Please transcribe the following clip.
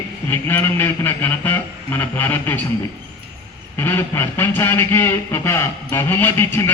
విజ్ఞానం నేర్పిన ఘనత మన భారతదేశంది. ఈరోజు ప్రపంచానికి ఒక బహుమతి ఇచ్చిన.